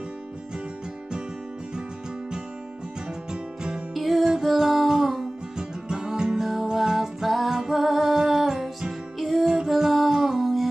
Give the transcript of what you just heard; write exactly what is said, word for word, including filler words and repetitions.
You belong among the wildflowers. You belong.